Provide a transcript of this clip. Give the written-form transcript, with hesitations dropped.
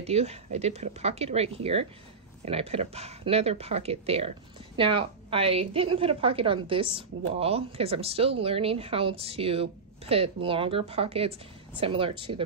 I did put a pocket right here, and I put another pocket there. Now, I didn't put a pocket on this wall because I'm still learning how to put longer pockets similar to the